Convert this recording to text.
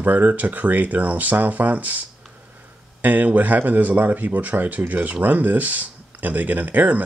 Converter to create their own soundfonts. And what happens is a lot of people try to just run this and they get an error